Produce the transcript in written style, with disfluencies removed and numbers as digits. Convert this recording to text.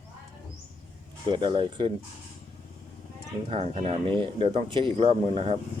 เกิดอะไรขึ้น ถึงห่างขนาดนี้ เดี๋ยวต้องเช็คอีกรอบหนึ่งนะครับ